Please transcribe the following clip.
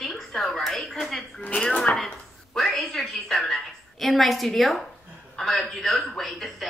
Think so, right? Because it's new and it's... Where is your G7X? In my studio. Oh my god, do those weigh the same?